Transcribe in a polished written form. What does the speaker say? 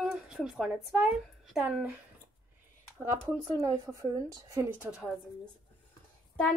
Fünf Freunde 2. Dann Rapunzel neu verföhnt. Finde ich total süß. Dann